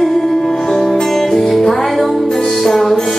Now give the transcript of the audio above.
还懂得笑。